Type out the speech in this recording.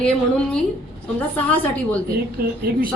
हे म्हणून मी समजा सहासाठी बोलते. एक विषय.